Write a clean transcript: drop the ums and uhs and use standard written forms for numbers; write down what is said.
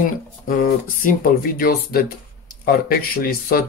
Simple videos that are actually